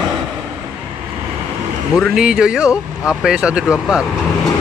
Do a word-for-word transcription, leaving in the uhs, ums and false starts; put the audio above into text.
Murni Joyo A P satu dua empat.